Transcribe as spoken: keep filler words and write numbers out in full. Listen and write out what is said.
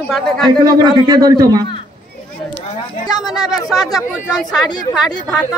ଏ କ୍ଲବର କେ କେ ଜଡ଼ିତ ମା? ମାନେ ଏବେ ସାହାଯ୍ୟ କରୁଛନ୍, ଶାଢ଼ୀ ଫାଢ଼ୀ, ଭାତ।